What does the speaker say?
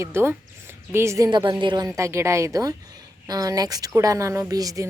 ಇದು ಬೀಜದಿಂದ ಬಂದಿರುವಂಥ ಗಿಡ ಇದು. ನೆಕ್ಸ್ಟ್ ಕೂಡ ನಾನು ಬೀಜದಿಂದ.